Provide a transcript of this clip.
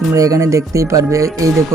তোমরা এখানে দেখতেই পারবে। এই দেখো।